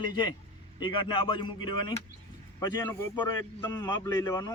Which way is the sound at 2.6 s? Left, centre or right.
Centre.